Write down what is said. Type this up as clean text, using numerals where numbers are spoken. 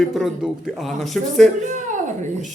Продукти. А, ну щоб Це все. окуляри.